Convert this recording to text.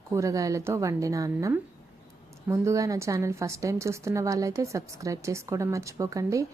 కూరగాయలతో వండిన అన్నం. ముందుగా నా channel first time చూస్తున్న వాళ్ళైతే సబ్స్క్రైబ్ చేసుకోవడం మర్చిపోకండి.